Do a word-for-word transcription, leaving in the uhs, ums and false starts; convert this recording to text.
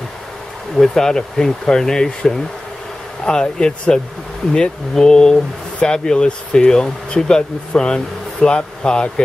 Without a pink carnation. Uh, it's a knit wool, fabulous feel, two button front, flap pocket.